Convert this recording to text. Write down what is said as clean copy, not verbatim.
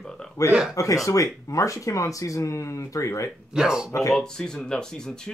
Though. Wait, yeah. Okay, so wait. Marcia came on season 3, right? Yes. No, well, season 2.